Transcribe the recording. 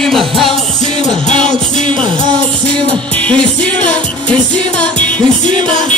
Cima, cima, cima, cima, em cima, em cima, em cima.